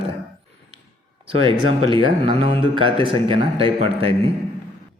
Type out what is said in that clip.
So example, ಈಗ ನನ್ನ ಒಂದು ಖಾತೆ ಸಂಖ್ಯೆನ ಟೈಪ್ ಮಾಡ್ತಾಯಿದ್ದೀನಿ.